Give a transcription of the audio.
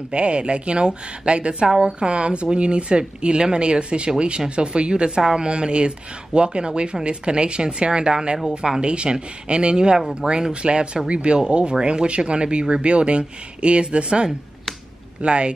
Bad. Like, you know, like the Tower comes when you need to eliminate a situation. So for you, the Tower moment is walking away from this connection, tearing down that whole foundation, and then you have a brand new slab to rebuild over. And what you're going to be rebuilding is the sun. Like,